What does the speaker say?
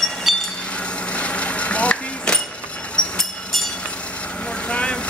Small piece. One more time.